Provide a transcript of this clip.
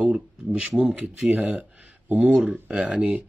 مش ممكن، فيها أمور يعني.